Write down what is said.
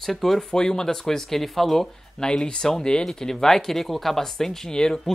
Setor. Foi uma das coisas que ele falou na eleição dele, que ele vai querer colocar bastante dinheiro.